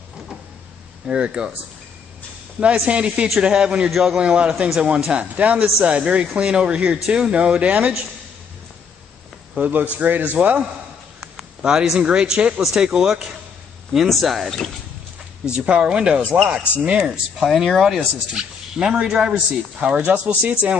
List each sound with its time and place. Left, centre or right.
1.0 s speech: right
2.9 s speech: right
3.9 s speech: centre
4.2 s speech: right
9.6 s a man's voice: right
11.1 s a sound: centre
12.0 s speech: centre
15.4 s speech: right
17.0 s speech: centre
19.3 s speech: right